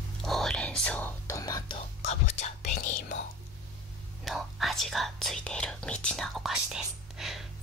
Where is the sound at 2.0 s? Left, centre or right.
Left.